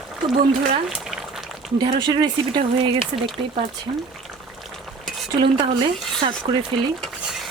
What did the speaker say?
তো বন্ধুরা, ঢেঁড়সের রেসিপিটা হয়ে গেছে, দেখতেই পাচ্ছেন। চলুন তাহলে সার্ভ করে ফেলি।